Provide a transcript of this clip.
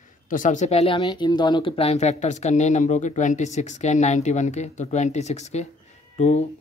तो सबसे पहले हमें इन दोनों के प्राइम फैक्टर्स करने हैं नंबरों के, 26 के एंड 91 के। तो 26 के 2।